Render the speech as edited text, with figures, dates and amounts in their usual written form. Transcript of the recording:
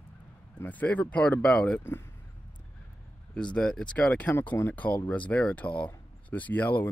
My favorite part about it is that it's got a chemical in it called resveratrol. It's this yellow.